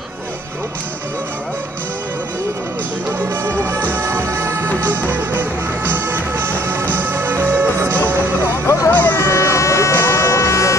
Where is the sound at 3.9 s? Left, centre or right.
Right.